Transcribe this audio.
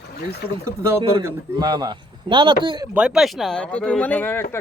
বীজ করতে যাওয়ার দরকার নেই। না না। না না, তুই ভয় পাইস না। তুই মানে একটা।